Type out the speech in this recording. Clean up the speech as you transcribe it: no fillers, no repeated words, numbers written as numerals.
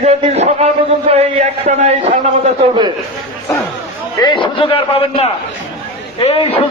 দিন সকাল পর্যন্ত এই একটানা এই সারনামাতা চলবে। এই সুযোগ আর পাবেন না। এই।